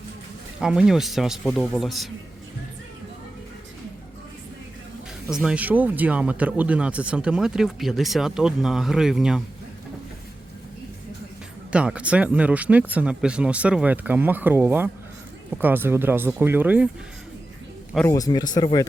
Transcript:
А мені ось ця сподобалась. Знайшов діаметр 11 см, 51 гривня. Так, це не рушник, це написано серветка махрова. Показую одразу кольори. Розмір серветки.